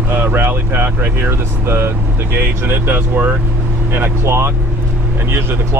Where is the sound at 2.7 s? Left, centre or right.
Right.